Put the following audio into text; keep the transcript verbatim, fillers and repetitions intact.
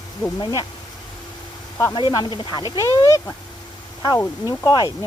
หลุมไหมเนี่ย เพาะเมล็ดมามันจะเป็นถาดเล็กๆอะ เท่านิ้วก้อย